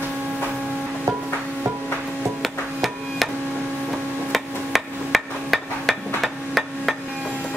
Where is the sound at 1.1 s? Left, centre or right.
Right.